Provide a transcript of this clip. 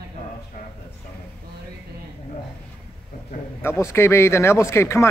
Elbow escape, Aiden. Elbow escape. Come on.